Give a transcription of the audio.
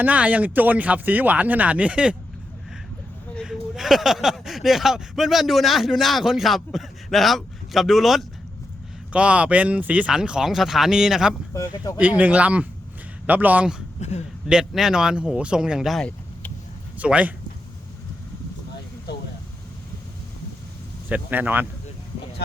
หน้ายังโจรขับสีหวานขนาดนี้ ไม่ได้ดูนะ นี่ครับเพื่อนๆดูนะ ดูหน้าคนขับนะครับ กับดูรถ ก็เป็นสีสันของสถานีนะครับ เปิดกระจก อีกหนึ่งลำรับรองเด็ดแน่นอนโหทรงอย่างได้ สวย เสร็จแน่นอน